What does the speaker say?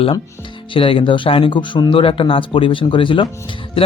সেটাই কিন্তু সায়নী খুব সুন্দর একটা নাচ পরিবেশন করেছিল, যেটা।